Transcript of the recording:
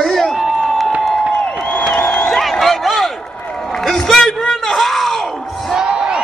Here. All right. Is Labor in the house?